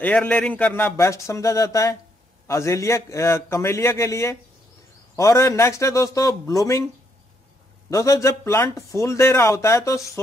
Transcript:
Air layering करना best समझा जाता है अजेलिया कमेलिया के लिए। और नेक्स्ट है दोस्तों ब्लूमिंग। दोस्तों जब प्लांट फूल दे रहा होता है तो